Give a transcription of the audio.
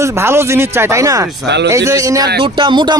ভালো জিনিস চাই, তাই না? এই যে ইনার দুধটা মোটা।